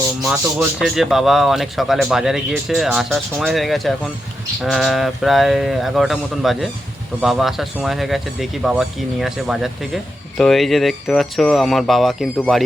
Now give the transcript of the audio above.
মা তো বলছে যে বাবা অনেক সকালে বাজারে গিয়েছে, আসার সময় হয়ে গেছে এখন প্রায় 11টার মতন বাজে। তো বাবা আসার সময় হয়ে গেছে, দেখি বাবা কি নিয়ে আসে বাজার থেকে। তো এই যে দেখতে পাচ্ছ আমার বাবা কিন্তু বাড়ি।